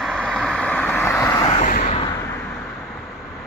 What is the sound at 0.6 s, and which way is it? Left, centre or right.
Vehicle, left.